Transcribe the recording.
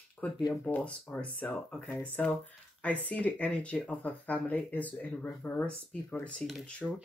Could be a boss or so. Okay, so I see the energy of a family is in reverse. People are seeing the truth.